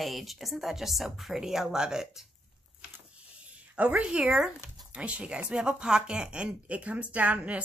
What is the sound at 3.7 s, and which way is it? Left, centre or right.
A woman's voice, right.